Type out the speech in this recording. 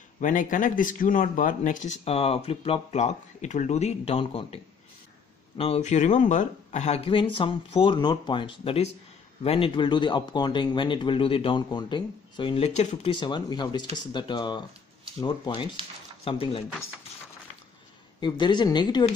When I connect this Q naught bar next is flip-flop clock, it will do the down counting. Now if you remember, I have given some 4 note points, that is when it will do the up counting, when it will do the down counting. So in lecture 57 we have discussed that note points, something like this. If there is a negative edge